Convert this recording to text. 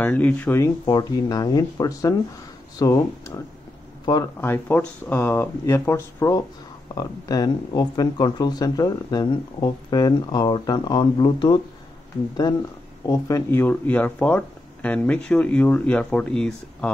Currently it's showing 49%. So for AirPods Pro, then open control center, then open or turn on Bluetooth, then open your AirPod and make sure your AirPod is